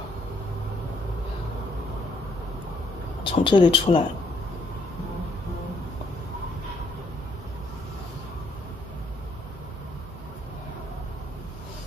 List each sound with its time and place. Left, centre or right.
3.3 s speech: left